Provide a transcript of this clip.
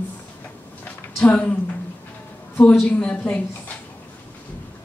Tongue forging their place.